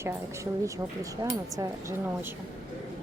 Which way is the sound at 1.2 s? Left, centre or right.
Centre.